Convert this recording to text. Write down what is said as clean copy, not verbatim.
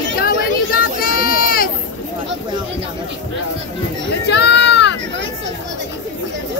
Go in, you got this! Good job!